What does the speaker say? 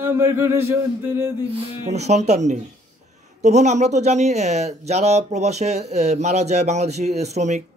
আমার কোনো সন্তান নেই। কোনো সন্তান নেই। তো বোন, আমরা তো জানি যারা প্রবাসে মারা যায় বাংলাদেশি শ্রমিক,